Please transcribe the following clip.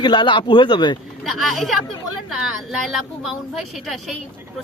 কি লাইলা আপু হয়ে যাবে? না, এই যে আপনি বললেন না লায়লা আপু মামুন ভাই, সেটা সেই।